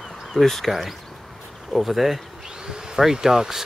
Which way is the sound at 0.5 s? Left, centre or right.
Centre.